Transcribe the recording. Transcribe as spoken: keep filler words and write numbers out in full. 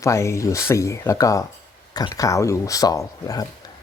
ไฟอยู่ สี่ แล้วก็ขัดขาวอยู่ สอง นะครับ